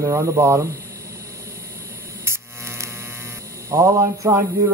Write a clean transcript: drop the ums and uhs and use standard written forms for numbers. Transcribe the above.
There on the bottom. All I'm trying to do